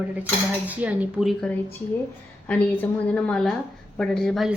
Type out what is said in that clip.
बटाट्याची भाजी आणि पुरी करायची आहे. आणि याच्यामध्ये ना मला बटाट्याची भाजी.